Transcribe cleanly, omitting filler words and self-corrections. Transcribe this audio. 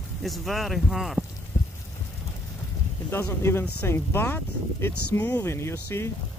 It's very hard. It doesn't even sink, but it's moving, you see?